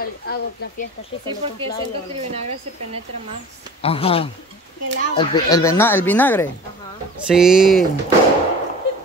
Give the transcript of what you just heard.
Hago otra fiesta así. Sí, porque siento que el vinagre se penetra más. Ajá. El vinagre. Ajá. Sí.